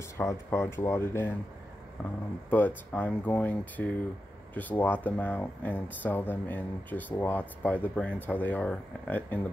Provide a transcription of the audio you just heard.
Hodgepodge lotted in, but I'm going to just lot them out and sell them in just lots by the brands how they are in the